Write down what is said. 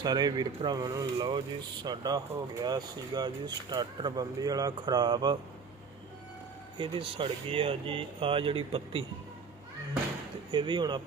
سارے ویر بھراواں نوں۔ لو جی، ساڈا ہو گیا سیگا جی سٹارٹر بمبی والا خراب۔ ایہدی سڑ گئی آ جی آ جیہڑی پتی، تے ایہدی ہن۔